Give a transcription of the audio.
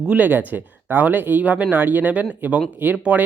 গুলে গেছে। তাহলে এইভাবে নাড়িয়ে নেবেন এবং এরপরে।